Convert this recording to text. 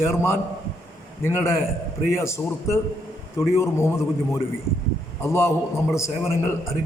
Chairman നിങ്ങളുടെ പ്രിയ സുഹൃത്ത് തൊടിയൂർ മുഹമ്മദ് കുഞ്ഞു മൗലവി. അള്ളാഹു നമ്മുടെ സേവനങ്ങൾ.